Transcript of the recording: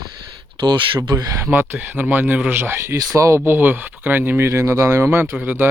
того, щоб мати нормальний врожай. І слава Богу, по крайній мірі на даний момент виглядає.